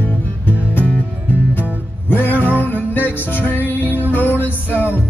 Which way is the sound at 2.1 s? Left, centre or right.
Left.